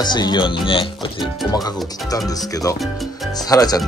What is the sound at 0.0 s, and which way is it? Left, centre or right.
Speech, centre.